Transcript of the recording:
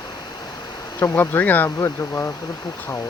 ชมความสวยงามเพื่อนชมความเป็นภูเขา